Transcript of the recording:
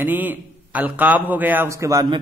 यानी अलक़ाब हो गया, उसके बाद में।